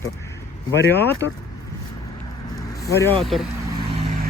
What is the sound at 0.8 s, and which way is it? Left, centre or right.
Speech, left.